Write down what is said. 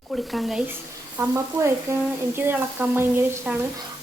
കൊടുക്കാം ഗൈസ്. അമ്മ പോയേക്ക്. എനിക്കിത് ഇളക്കാൻ ഭയങ്കര ഇഷ്ടമാണ്.